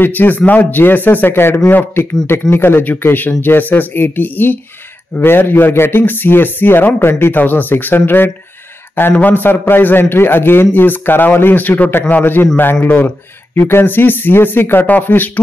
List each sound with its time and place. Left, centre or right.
0.0 s a man's voice: left